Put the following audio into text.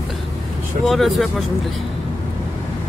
Boah, das wird mir schwindelig.